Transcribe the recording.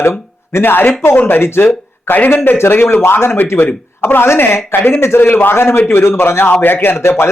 നിന്നെ അരിപ്പ കൊണ്ടരിച്ച് കഴുകന്റെ ചിറകിൽ വാഹനമേറ്റി വരും. അപ്പോൾ അതിനെ കഴുകന്റെ ചിറകിൽ വാഹനമേറ്റി വരും എന്ന് പറഞ്ഞ ആ വ്യാഖ്യാനത്തെ പല.